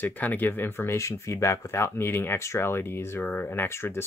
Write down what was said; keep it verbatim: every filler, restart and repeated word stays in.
To kind of give information feedback without needing extra L E Ds or an extra display.